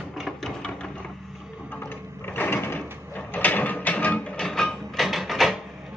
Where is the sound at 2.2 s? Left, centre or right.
Left.